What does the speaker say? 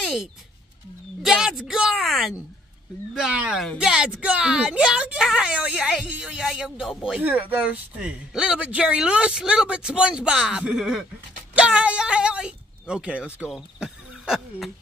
Dad's gone. Dad. Dad's gone. Yeah, oh boy. Yeah, that's the. A little bit Jerry Lewis, a little bit SpongeBob. Okay, let's go.